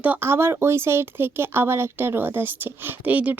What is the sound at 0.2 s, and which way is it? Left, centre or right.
A woman's voice, right.